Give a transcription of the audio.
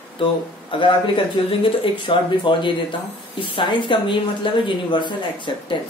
तो अगर आपके लिए कंफ्यूजिंग है तो एक शॉर्ट ब्रीफ और दे देता हूँ कि साइंस का मेन मतलब है यूनिवर्सल एक्सेप्टेंस।